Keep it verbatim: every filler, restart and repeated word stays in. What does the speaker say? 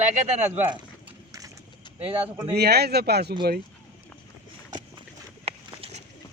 લાગે તને રાજભા. એ આ છોકરો રિહાય છે પાછું ભાઈ.